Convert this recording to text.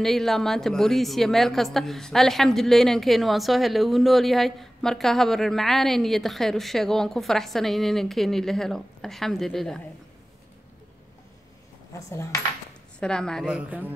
Ilaa maanta booliis iyo meel kasta. Alxamdulilah, inankeeni waan soo helay, wuu nool yahay. Markaa habareer macaanay, niyadda khayr u sheega. Waan ku faraxsanay in inankeeni la helo, alxamdulilah. Asalaamu calaykum.